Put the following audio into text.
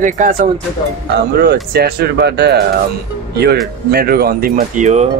कहाँसम्म थियो त? हाम्रो च्यासुरबाट यो मेट्रोको अन्तिममा थियो।